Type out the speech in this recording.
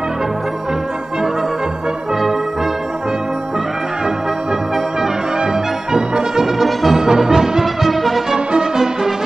(no speech)